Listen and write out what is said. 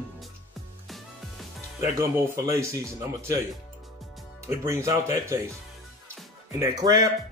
That gumbo filé season, I'm gonna tell you, it brings out that taste. And that crab,